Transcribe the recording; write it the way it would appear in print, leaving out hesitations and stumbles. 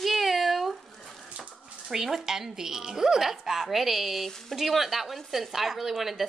You. Green with envy. Ooh, that's pretty. Do you want that one since I really wanted this?